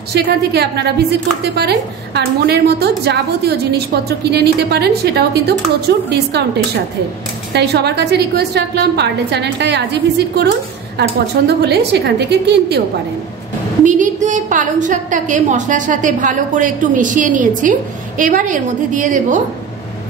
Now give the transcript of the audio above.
সেখান থেকে আপনারা ভিজিট করতে পারেন আর মনের মতো যাবতীয় জিনিসপত্র কিনে নিতে পারেন, সেটাও কিন্তু প্রচুর ডিসকাউন্টের সাথে। তাই সবার কাছে রিকোয়েস্ট রাখলাম, পারলে চ্যানেলটায় আজই ভিজিট করুন আর পছন্দ হলে সেখান থেকে কিনতেও পারেন। মিনিট দুয়েক পালং শাকটাকে মশলার সাথে ভালো করে একটু মিশিয়ে নিয়েছি। এবার এর মধ্যে দিয়ে দেব